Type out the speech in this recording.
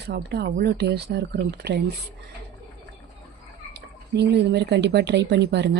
சாப்பிட்டா அவ்வளோ டேஸ்ட்டாக இருக்கிறோம் ஃப்ரெண்ட்ஸ். நீங்களும் இது மாதிரி கண்டிப்பாக ட்ரை பண்ணி பாருங்கள்.